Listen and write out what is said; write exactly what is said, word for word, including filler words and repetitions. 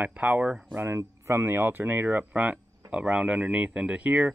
My power running from the alternator up front around underneath into here.